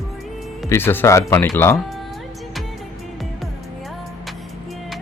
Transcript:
பீசஸை add பண்ணிக்கலாம்.